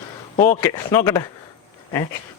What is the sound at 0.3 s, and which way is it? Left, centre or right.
Speech, centre.